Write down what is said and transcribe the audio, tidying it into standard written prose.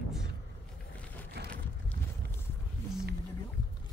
بیا.